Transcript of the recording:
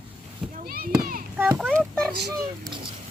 Какой перший?